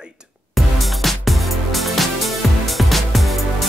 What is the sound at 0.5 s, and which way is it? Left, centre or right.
Music, centre.